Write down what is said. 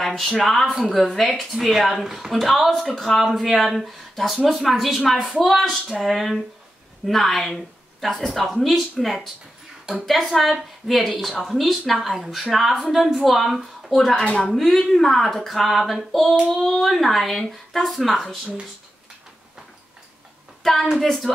Beim Schlafen geweckt werden und ausgegraben werden, das muss man sich mal vorstellen. Nein, das ist auch nicht nett. Und deshalb werde ich auch nicht nach einem schlafenden Wurm oder einer müden Made graben. Oh nein, das mache ich nicht. Dann bist du